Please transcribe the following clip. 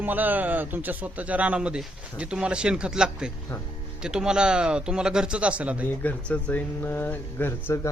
तुम्हाला तुमच्या स्वतःच्या रानामध्ये जे तुम्हाला शेणखत लागतंय ते तुम्हाला तुम्हाला घरचंच असेल आता? मी घरचंच आहे न, घरचं.